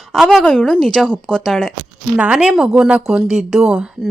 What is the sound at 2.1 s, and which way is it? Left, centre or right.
A woman's voice, right.